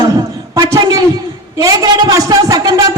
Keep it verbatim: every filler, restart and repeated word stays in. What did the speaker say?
പക്ഷെങ്കിൽ A grade ഫസ്റ്റോ സെക്കൻഡോ.